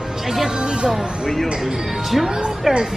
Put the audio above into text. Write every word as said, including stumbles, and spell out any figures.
I guess where we going? Where you? June thirtieth.